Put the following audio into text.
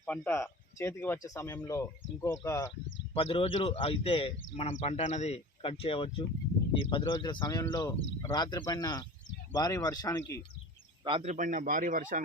పంట చేతికి వచ్చే సమయంలో ఇంకొక 10 రోజులు అయితే మనం పంట అనేది కట్ చేయవచ్చు. ఈ 10 రోజుల సమయంలో రాత్రి పడిన భారీ వర్షానికి.